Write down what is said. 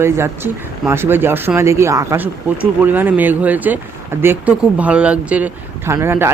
বাড়ি যাচ্ছি। মাসির বাড়ি যাওয়ার সময় দেখি আকাশে প্রচুর পরিমাণে মেঘ হয়েছে, আর দেখতেও খুব ভালো লাগছে, ঠান্ডা ঠান্ডা।